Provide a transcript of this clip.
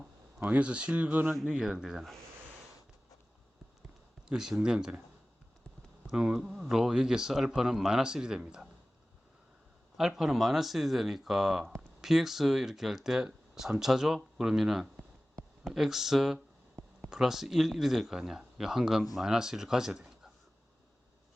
여기서 실근은 여기에 해당되잖아. 이것이 0 되면 되네. 그러므로 여기에서 알파는 마이너스 1이 됩니다. 알파는 마이너스 1이 되니까 px 이렇게 할 때 3차죠? 그러면은 x 플러스 1, 1이 될 거 아니야. 이거 한 근 마이너스 1을 가져야 되니까.